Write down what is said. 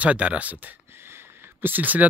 Çay dərəsidir. Bu silsilə.